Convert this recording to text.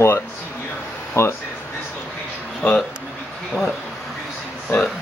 What? What? What? What? What?